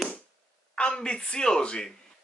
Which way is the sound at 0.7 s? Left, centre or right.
Centre.